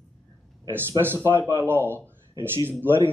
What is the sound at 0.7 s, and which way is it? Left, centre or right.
Speech, right.